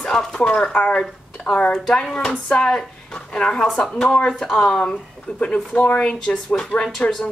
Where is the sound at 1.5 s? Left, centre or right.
Left.